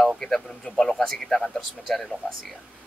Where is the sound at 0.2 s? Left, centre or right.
Centre.